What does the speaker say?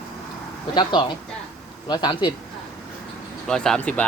ก๋วยจั๊บสอง จ้ะ 130 130 บาท.